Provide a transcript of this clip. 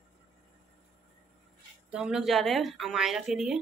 तो हम लोग जा रहे हैं अमायरा के लिए।